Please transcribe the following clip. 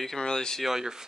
You can really see all your